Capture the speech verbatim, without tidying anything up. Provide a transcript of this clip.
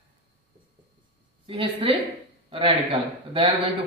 C H three radical. They are going to.